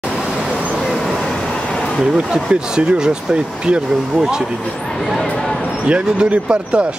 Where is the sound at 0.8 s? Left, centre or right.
Centre.